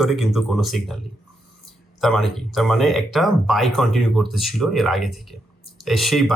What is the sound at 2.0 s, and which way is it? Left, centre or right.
Speech, centre.